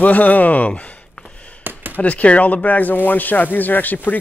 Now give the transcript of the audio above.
Boom. I just carried all the bags in one shot. These are actually pretty